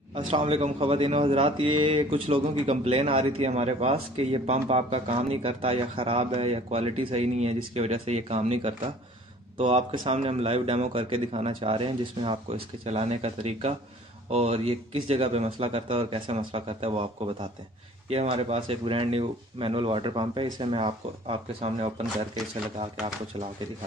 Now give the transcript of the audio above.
अस्सलाम वालेकुम ख़वातीन व हज़रात, ये कुछ लोगों की कंप्लेन आ रही थी हमारे पास कि ये पंप आपका काम नहीं करता या ख़राब है या क्वालिटी सही नहीं है, जिसकी वजह से ये काम नहीं करता। तो आपके सामने हम लाइव डेमो करके दिखाना चाह रहे हैं, जिसमें आपको इसके चलाने का तरीका और ये किस जगह पे मसला करता है और कैसे मसला करता है वो आपको बताते हैं। ये हमारे पास एक brand new manual water pump है, इसे मैं आपको आपके सामने ओपन करके इसे लगा के आपको चला के दिखा।